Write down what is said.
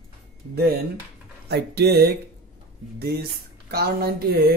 Then I take this Kar98.